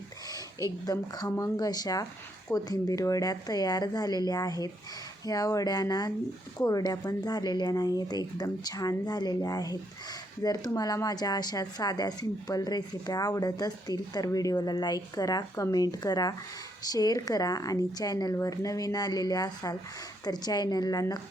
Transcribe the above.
एकदम खमंग अशा कोथिंबीर वड्या तयार झालेल्या आहेत. ह्या वड्यांना कोरड्या पण झालेल्या नाही आहेत, एकदम छान झालेल्या आहेत. जर तुम्हाला माझ्या अशा साध्या सिंपल रेसिप्या आवडत असतील तर व्हिडिओला लाईक करा, कमेंट करा, शेअर करा आणि चॅनलवर नवीन आलेले असाल तर चॅनलला नक्की.